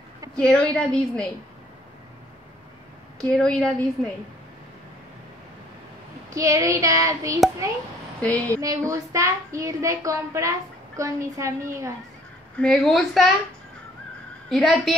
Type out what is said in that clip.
Quiero ir a Disney. Quiero ir a Disney. ¿Quiero ir a Disney? Sí. Me gusta ir de compras con mis amigas. Me gusta ir a